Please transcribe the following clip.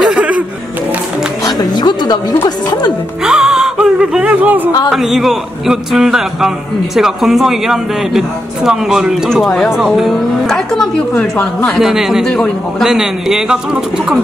아, 나 이것도 나 미국 갔을 때 샀는데. 아, 이거 너무 좋아서. 아니, 이거 둘 다 약간 제가 건성이긴 한데 매트한 거를 좀 더 좋아해요? 좋아해서. 네. 깔끔한 피부 표현을 좋아하는구나. 약간 네네네. 번들거리는 거보다. 네네네. 얘가 좀 더 촉촉한.